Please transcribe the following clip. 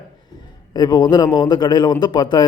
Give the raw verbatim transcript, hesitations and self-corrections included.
இப்போ வந்து நம்ம வந்து கடையில் வந்து பத்தாயிரம்.